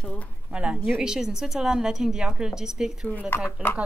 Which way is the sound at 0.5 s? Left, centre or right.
Right.